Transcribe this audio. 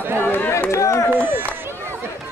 Guerrero.